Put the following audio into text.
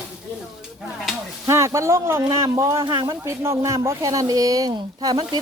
หากมันลงร่องน้ำบ่หากมันปิดร่องน้ำบ่แค่นั้นเอง ถ้ามันปิด